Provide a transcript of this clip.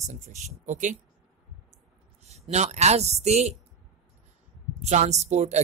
Concentration. Okay, now as they transport a